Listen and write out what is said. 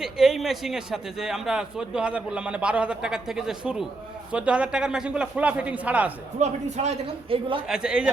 এই মেশিনের সাথে যে আমরা 14,000 বললাম, মানে 12,000 টাকার থেকে যে শুরু, 14,000 টাকার মেশিনগুলো খোলা ফিটিং ছাড়া আছে। খোলা ফিটিং ছাড়াই দেখেন এইগুলা। আচ্ছা, এই যে।